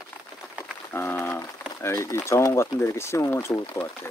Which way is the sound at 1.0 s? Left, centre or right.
Left.